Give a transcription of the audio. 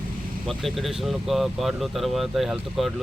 కొత్త అక్రిడేషన్ కార్డులు, తర్వాత హెల్త్ కార్డులు.